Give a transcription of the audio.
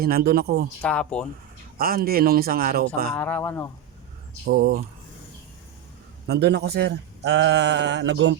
Nandun ako. Kahapon? Ah, hindi. Nung isang araw pa. Isang araw ano? Oo. Nandun ako, sir. Ah, nag